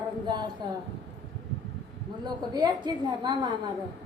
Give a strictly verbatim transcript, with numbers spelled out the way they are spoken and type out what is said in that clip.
जायचं. मग लोक बी यायचीच नाही मामा माझं.